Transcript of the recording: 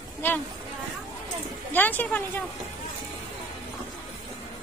Jalan. Jalan sini, Fani, jalan.